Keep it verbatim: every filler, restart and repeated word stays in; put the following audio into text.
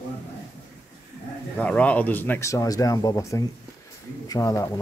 Is that right? Or there's next size down, Bob, I think. Try that one.